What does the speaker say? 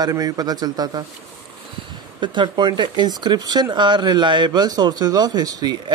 बारे में भी पता चलता था। फिर थर्ड पॉइंट है inscription are reliable sources of history.